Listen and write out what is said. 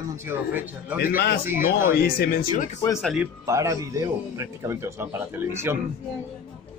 Anunciado fecha. La única que Es más, no, sigue es la de y se menciona que puede salir para video, prácticamente, o sea, para televisión.